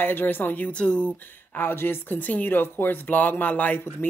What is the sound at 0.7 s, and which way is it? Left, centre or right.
Speech, centre.